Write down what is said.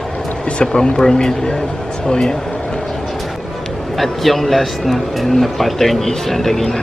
Isa pang bromeliad. So, yan. At yung last natin na pattern is lalagay natin.